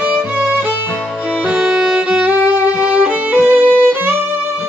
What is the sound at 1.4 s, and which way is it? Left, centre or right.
Music, right.